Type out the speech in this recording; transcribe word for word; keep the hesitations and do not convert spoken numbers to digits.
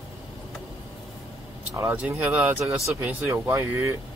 好了，今天的这个视频是有关于。